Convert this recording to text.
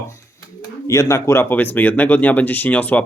Jedna kura powiedzmy jednego dnia będzie się niosła.